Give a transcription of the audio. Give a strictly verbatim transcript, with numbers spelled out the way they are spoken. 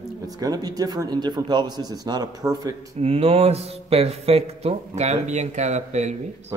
It's going to be different in different pelvises. It's not a perfect, No es perfecto, cambia en cada pelvis.